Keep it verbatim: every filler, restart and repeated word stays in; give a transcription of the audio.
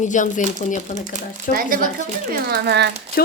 Oynayacağım Zeynep onu yapana kadar. Çok Ben de bakabilir güzel çünkü. miyim ona?